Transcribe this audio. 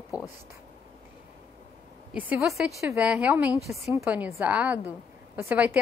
Oposto. E se você tiver realmente sintonizado, você vai ter